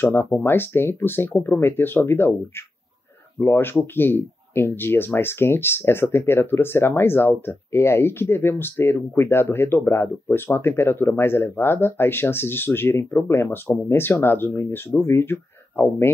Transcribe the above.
Funcionar por mais tempo sem comprometer sua vida útil. Lógico que em dias mais quentes, essa temperatura será mais alta. É aí que devemos ter um cuidado redobrado, pois com a temperatura mais elevada, as chances de surgirem problemas, como mencionados no início do vídeo, aumentam.